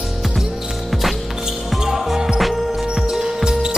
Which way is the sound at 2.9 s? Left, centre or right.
Centre.